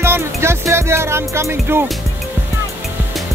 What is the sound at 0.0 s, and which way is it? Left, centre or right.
Music, right.